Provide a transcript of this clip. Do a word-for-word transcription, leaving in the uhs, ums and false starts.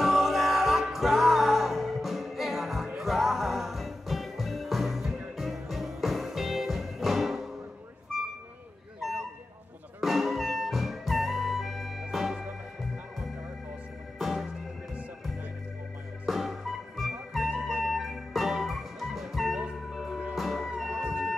Know that I cry and I cry.